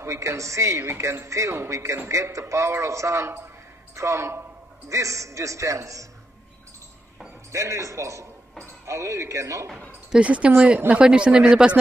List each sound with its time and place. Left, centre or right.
0.0 s a woman's voice: right
4.8 s a man's voice: right
7.5 s a man's voice: right
10.2 s speech: right